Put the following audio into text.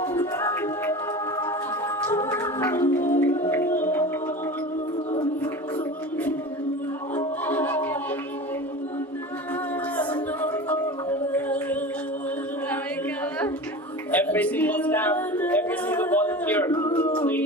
Every single staff, every single volunteer, please.